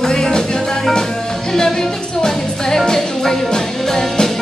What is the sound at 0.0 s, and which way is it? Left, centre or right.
Music, centre.